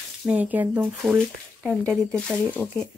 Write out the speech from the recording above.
মেয়েকে একদম ফুল টাইমটা দিতে পারি, ওকে।